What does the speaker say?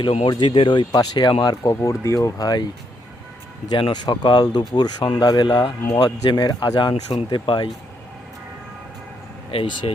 মসজিদের ওই পাশে আমার কবর দিও ভাই, যেন সকাল দুপুর সন্ধ্যাবেলা মুয়াজ্জিমের আজান শুনতে পাই। এই সেই।